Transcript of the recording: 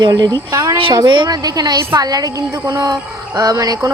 Already. তার মানে সবে তোমরা দেখে নাও, এই পার্লারে কিন্তু কোনো মানে কোনো।